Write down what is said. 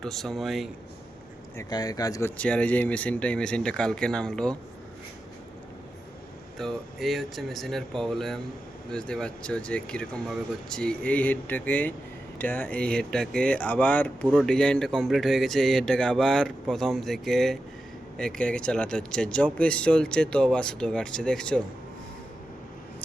সময় একা একা কাজ করছি। আর এই যে এই মেশিনটা কালকে নামলো। তো এই হচ্ছে মেশিনের প্রবলেম, বুঝতে পারছো যে কীরকমভাবে করছি। এই হেডটাকে আবার পুরো ডিজাইনটা কমপ্লিট হয়ে গেছে, এই হেডটাকে আবার প্রথম থেকে একে একে চালাতে হচ্ছে। জ পিস চলছে তো আবার সুতো কাটছে, দেখছো।